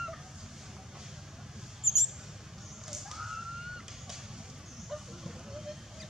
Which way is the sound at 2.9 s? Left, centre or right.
Centre.